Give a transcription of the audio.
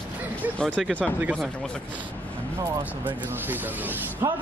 All right, take your time, take your time. One second, one second. I know Arsene Wenger don't take that long.